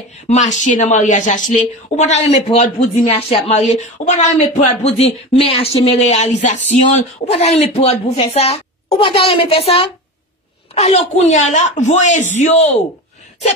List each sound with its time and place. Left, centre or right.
0.3 s a woman's voice: left